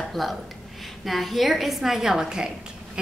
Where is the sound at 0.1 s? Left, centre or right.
Centre.